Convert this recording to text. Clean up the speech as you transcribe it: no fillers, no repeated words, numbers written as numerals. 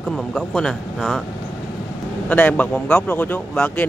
Cái mầm gốc của nè, đó. Nó đang bật mầm gốc đó cô chú. Và cây.